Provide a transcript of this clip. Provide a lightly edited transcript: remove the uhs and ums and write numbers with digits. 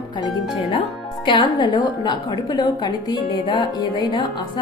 కలిగించేలా స్కాన్లలో నా కడుపులో కణితి లేదా ఏదైనా.